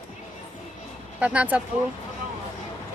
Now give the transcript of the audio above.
15,5.